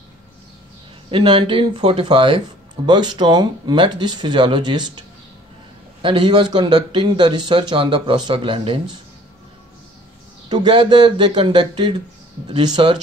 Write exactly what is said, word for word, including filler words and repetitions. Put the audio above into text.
In nineteen forty-five, Bergstrom met this physiologist and he was conducting the research on the prostaglandins. Together they conducted research.